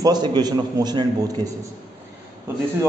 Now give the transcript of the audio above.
First equation of motion in both cases. So this is